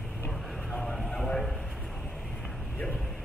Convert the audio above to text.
How my wife? Yep.